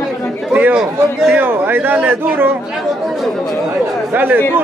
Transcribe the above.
Tío, tío, ahí dale duro. Dale duro.